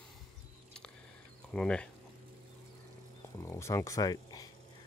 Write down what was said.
このね、このうさんくさい。